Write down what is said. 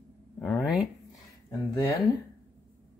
All right, and then